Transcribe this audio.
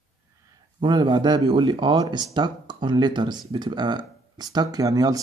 الجملة اللي بعدها بيقول لي are stuck on letters، بتبقى stuck يعني يلصق.